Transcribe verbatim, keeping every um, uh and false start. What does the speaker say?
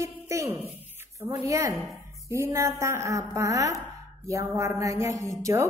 Kepiting. Kemudian binatang apa yang warnanya hijau?